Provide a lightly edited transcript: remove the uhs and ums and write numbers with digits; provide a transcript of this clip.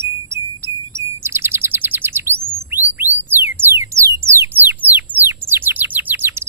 (no speech)